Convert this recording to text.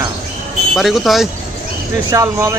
বাড়ি কোথায়? ত্রিশাল।